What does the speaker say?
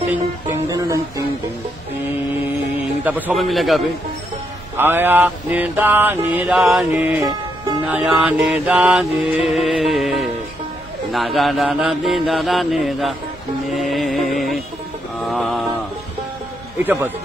টিং টিং টিং টিং টিং টিং, তারপর সবাই মিলে গাবে আয়া নে দা নে দা নে নায়া নে দা নে না দা দা দা নে দা দা নে দা নে আ, এটা বাজবে।